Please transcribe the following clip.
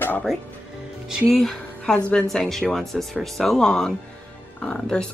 For Aubrey. She has been saying she wants this for so long. There's